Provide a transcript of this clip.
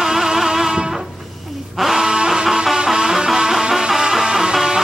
(no speech)